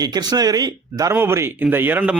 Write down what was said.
கிருஷ்ணகிரி, தருமபுரி இந்த இரண்டு